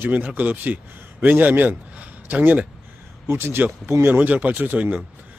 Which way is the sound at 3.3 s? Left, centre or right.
Right.